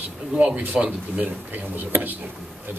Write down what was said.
It was all refunded the minute Pam was arrested, and